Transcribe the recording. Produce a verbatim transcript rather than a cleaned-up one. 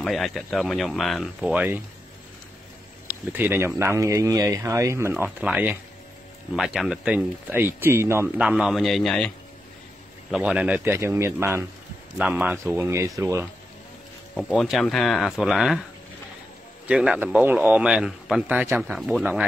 អីអាចតាក់ទងមកខ្ញុំបានព្រោះអីវិធីដែលខ្ញុំដាំងាយងាយហើយមិនអស់ថ្លៃទេមិនបាច់ចាំទៅទិញស្អីជីនាំដាំនាំញ៉ៃញ៉ៃរបស់ដែលនៅផ្ទះយើងមានបានដាំបានស្រួលងាយស្រួលបងប្អូនចាំថាអាសូឡាយើងដាក់ដំបងល្អមែនប៉ុន្តែចាំថាបួន ដប់ថ្ងៃ។